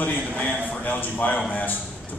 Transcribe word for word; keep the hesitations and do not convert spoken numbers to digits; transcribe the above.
And demand for algae biomass to